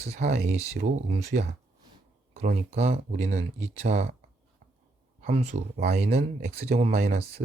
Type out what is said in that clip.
4ac로 음수야. 그러니까 우리는 2차 함수 y는 x제곱 마이너스.